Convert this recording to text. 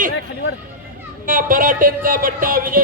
बराटेंचा पट्टा विजय.